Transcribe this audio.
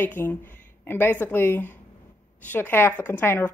Baking, and basically shook half the container of